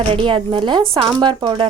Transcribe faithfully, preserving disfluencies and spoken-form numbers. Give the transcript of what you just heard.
Ready ಆದಮೇಲೆ sambar powder.